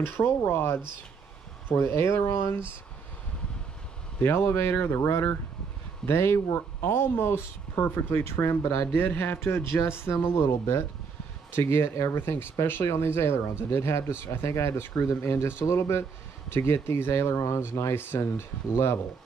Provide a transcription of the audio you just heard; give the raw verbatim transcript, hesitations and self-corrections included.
Control rods for the ailerons, the elevator, the rudder, they were almost perfectly trimmed, but I did have to adjust them a little bit to get everything, especially on these ailerons. I did have to, I think I had to screw them in just a little bit to get these ailerons nice and level.